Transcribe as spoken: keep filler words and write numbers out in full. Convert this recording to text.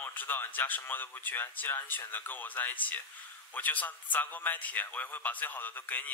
我知道你家什么都不缺，既然你选择跟我在一起，我就算砸锅卖铁，我也会把最好的都给你。